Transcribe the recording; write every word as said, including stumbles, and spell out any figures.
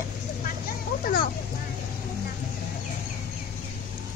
អូទៅណោ។